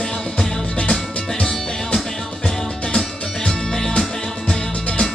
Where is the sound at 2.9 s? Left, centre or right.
Left.